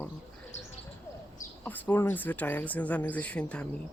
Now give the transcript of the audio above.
O wspólnych zwyczajach związanych ze świętami.